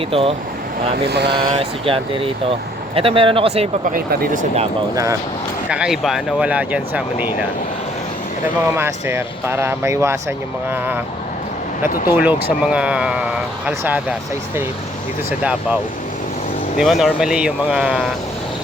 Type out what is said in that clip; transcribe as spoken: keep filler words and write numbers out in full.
Dito, maraming mga estudyante rito. Ito, meron ako sa ipapakita dito sa Davao na kakaiba na wala dyan sa Manila. Ito mga master, para maiwasan yung mga natutulog sa mga kalsada, sa street dito sa Davao. Di ba normally yung mga